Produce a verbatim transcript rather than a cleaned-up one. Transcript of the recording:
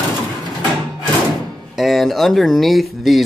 And underneath these